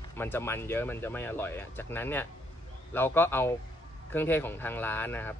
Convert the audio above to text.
มันจะมันเยอะมันจะไม่อร่อยจากนั้นเนี่ย เราก็เอาเครื่องเทศของทางร้านนะครับ